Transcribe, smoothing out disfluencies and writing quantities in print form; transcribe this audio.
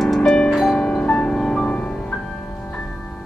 (no speech)